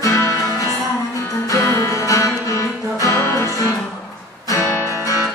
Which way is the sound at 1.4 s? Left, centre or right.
Left.